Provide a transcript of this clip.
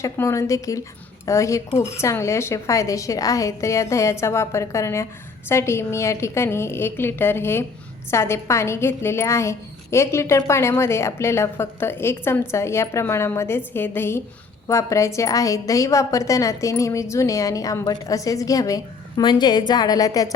म्हणून देखील हे खूप चांगले असे फायदेशीर आहे. तर या दह्याचा वापर करण्यासाठी मी या ठिकाणी 1 लिटर हे साधे पाणी घेतलेले आहे. 1 लिटर पाण्यामध्ये आपल्याला फक्त 1 चमचा या प्रमाणामध्येच हे दही वापरायचे आहे. दही वापरताना ते नेहमी जुने आणि आंबट असेच घ्यावे, म्हणजे झाडाला त्याचा